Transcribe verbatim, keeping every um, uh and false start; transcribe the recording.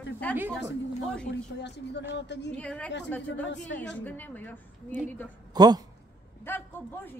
Ja sam ti donela korito, ja sam ti donela tanjir. Je rekao da će dođe i još ga nema, još nije ni došao. Ko? Darko Božić.